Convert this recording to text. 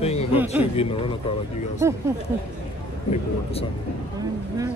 Thing about you getting a rental car, like you got some paperwork or something.